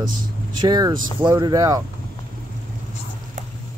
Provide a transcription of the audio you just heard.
Chairs floated out.